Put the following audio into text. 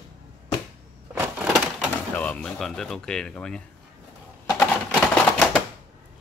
Thầu ẩm vẫn còn rất ok này các bác nhé.